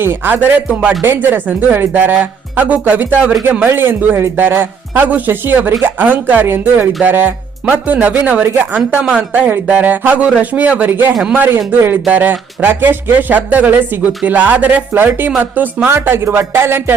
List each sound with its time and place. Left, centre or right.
0.0 s speech: right